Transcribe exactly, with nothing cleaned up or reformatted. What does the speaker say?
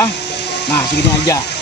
Nah, segini aja.